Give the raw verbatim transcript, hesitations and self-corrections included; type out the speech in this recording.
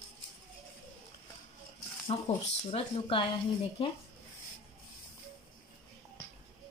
हाँ, खूबसूरत लुक आया है, देखें।